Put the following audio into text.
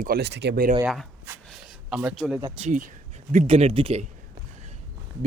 College থেকে বেরোয়া আমরা চলে যাচ্ছি বিজ্ঞানের দিকে।